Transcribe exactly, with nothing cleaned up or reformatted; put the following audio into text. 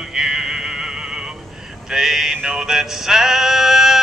You. They know that Santa.